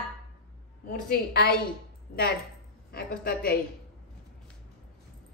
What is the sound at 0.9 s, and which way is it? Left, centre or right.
Speech, left.